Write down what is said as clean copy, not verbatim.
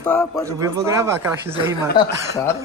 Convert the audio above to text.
Pode Eu vou gravar aquela XR, mano. Cara.